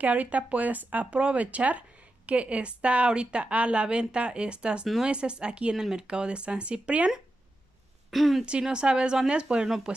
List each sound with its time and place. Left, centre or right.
0.0 s speech: right
8.1 s speech: centre
8.5 s speech: right